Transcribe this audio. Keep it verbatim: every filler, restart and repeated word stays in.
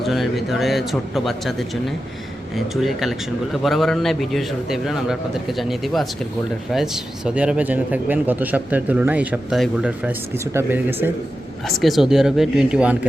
ওজনের ভিতরে ছোট্ট বাচ্চাদের জন্য চুড়ির কালেকশনগুলো। তো বরাবর নয়, ভিডিওর শুরুতে এভরিওয়ান আমরা আপনাদেরকে জানিয়ে দিব আজকের গোল্ডের প্রাইস। সৌদি আরবে জেনে থাকবেন, গত সপ্তাহের তুলনায় এই সপ্তাহে গোল্ডের প্রাইস কিছুটা বেড়ে গেছে। আজকে সৌদি আরবে টোয়েন্টি ওয়ান।